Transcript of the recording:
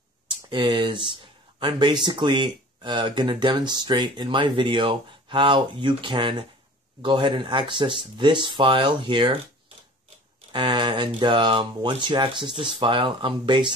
is I'm basically going to demonstrate in my video how you can go ahead and access this file here. And once you access this file, I'm